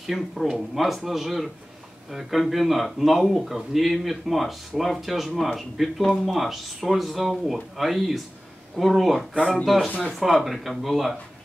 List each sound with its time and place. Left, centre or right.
0.0 s speech: centre
9.8 s speech: left
10.1 s speech: centre